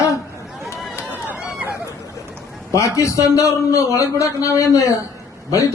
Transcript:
ಪಾಕಿಸ್ತಾನದವ್ರನ್ನ ಒಳಗ್ ಬಿಡಕ್ ನಾವೇನ್ ಬಳಿ.